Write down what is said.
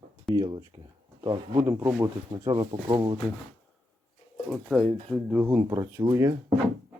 Білочки. Так, будемо пробувати спочатку попробувати. Оцей двигун працює.